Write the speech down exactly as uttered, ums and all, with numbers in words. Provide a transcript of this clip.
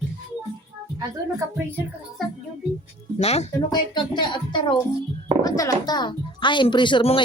Ado naka-freezer ka sa Juby. Na? Ano kay kagta agtarong? Adalata. Ay, in-freezer mo nga.